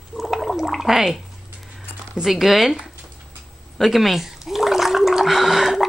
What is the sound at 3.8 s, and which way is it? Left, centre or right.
Gargling, centre.